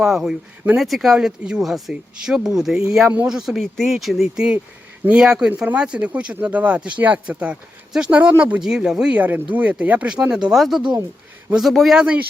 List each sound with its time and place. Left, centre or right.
0.0 s speech: centre
8.6 s speech: centre
9.1 s speech: centre
10.2 s speech: centre
11.9 s speech: centre